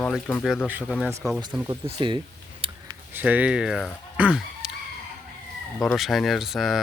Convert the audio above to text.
আলাইকুম প্রিয় দর্শক, আমি আজকে অবস্থান করতেছি সেই বড় শাইনের।